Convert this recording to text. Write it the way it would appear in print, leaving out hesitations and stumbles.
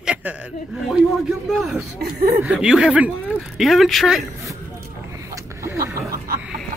Why you want to give them to us? You haven't tried.